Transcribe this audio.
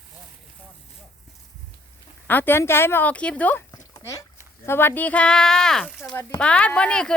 เอาเตือนใจมาออกคลิปดู สวัสดีค่ะ สวัสดี ป้าดวันนี้คือ